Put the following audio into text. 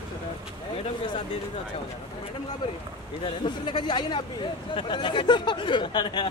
Madam के साथ दे दे तो अच्छा हो जाएगा। मैडम कहाँ पर है? इधर है। पत्रलेखा जी आइए ना आप भी। पत्रलेखा जी।